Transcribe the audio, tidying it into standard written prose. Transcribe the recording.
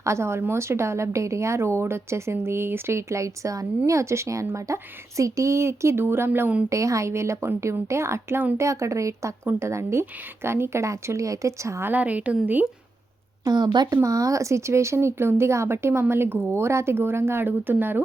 అది almost developed area. Road వచ్చేసింది, street lights అన్నీ వచ్చేసినాయి అనమాట. సిటీకి దూరంలో ఉంటే, హైవేల పొంటి ఉంటే, అట్లా ఉంటే అక్కడ రేట్ తక్కువ ఉంటుందండి. కానీ ఇక్కడ యాక్చువల్లీ అయితే చాలా రేట్ ఉంది. బట్ మా సిచ్యువేషన్ ఇట్లా ఉంది కాబట్టి మమ్మల్ని ఘోరాతి ఘోరంగా అడుగుతున్నారు.